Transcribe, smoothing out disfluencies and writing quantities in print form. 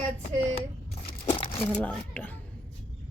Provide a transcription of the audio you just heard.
আছে। এই হলো আরেকটা।